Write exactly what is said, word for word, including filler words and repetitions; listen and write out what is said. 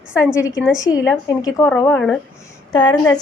സഞ്ചരിക്കുന്ന ശീലം എനിക്ക് കുറവാണ്. കാരണം എന്താ?